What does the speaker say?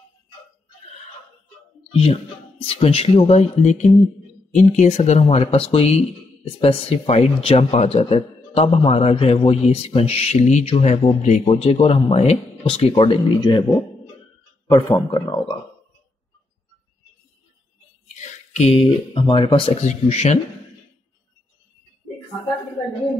ये सिक्वेंशियली होगा, लेकिन इन केस अगर हमारे पास कोई स्पेसिफाइड जंप आ जाता है तब हमारा जो है वो ये सिक्वेंशियली जो है वो ब्रेक हो जाएगा और हमें उसके अकॉर्डिंगली जो है वो परफॉर्म करना होगा कि हमारे पास एग्जीक्यूशन। ये खाता पीता नहीं।